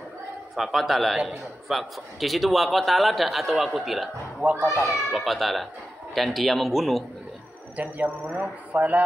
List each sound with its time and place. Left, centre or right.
0.6 s a man's voice: centre
4.4 s speech: right
4.8 s a man's voice: centre
7.7 s speech: right